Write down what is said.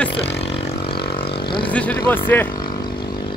Não desista de você.